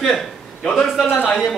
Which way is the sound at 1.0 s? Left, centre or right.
Left.